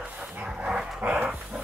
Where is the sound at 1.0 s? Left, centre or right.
Right.